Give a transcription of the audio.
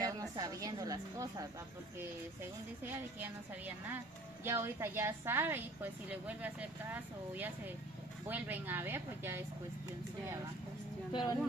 Uno sabiendo las cosas, ¿va? Porque según dice ella, de que ya no sabía nada. Ya ahorita ya sabe y pues si le vuelve a hacer caso o ya se vuelven a ver, pues ya es cuestión suya, ¿va? Pero.